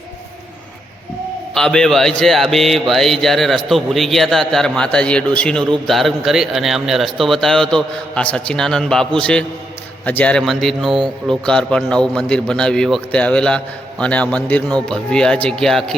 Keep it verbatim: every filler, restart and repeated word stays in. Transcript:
આ બે ભાઈ છે. આ બે ભાઈ જ્યારે રસ્તો ભૂલી ગયા હતા ત્યારે માતાજીએ ડોશીનું રૂપ ધારણ કરી અને અમને રસ્તો બતાવ્યો હતો. આ સચ્ચિદાનંદ બાપુ છે. આ જ્યારે મંદિરનું લોકાર્પણ, નવું મંદિર બનાવ્યું એ વખતે આવેલા અને આ મંદિરનું ભવ્ય આ જગ્યા આખી.